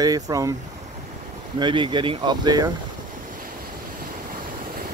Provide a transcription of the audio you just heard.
From maybe getting up there.